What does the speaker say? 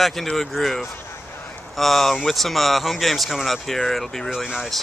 Back into a groove. With some home games coming up here, it'll be really nice.